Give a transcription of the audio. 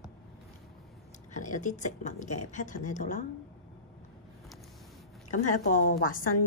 係啦，有啲直紋嘅 pattern 喺度啦。咁係一個滑身。